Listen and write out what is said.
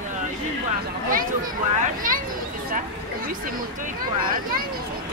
Il fait quoi? Moto quad, c'est ça? Oui, c'est moto et quad.